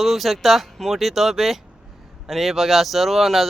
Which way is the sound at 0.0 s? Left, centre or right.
Centre.